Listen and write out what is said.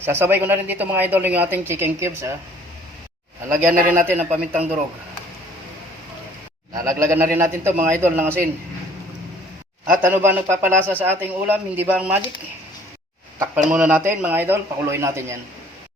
Sasabay ko na rin dito mga idol yung ating chicken cubes ha. Lalagyan na rin natin ng pamintang durog. Lalaglagan na rin natin to mga idol ng asin. At ano ba nagpapalasa sa ating ulam? Hindi ba ang magic? Takpan muna natin mga idol, pakuluin natin yan.